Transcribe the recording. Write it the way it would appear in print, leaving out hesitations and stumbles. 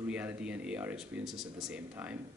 Reality and AR experiences at the same time.